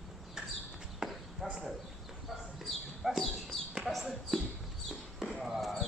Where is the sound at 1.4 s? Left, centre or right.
Centre.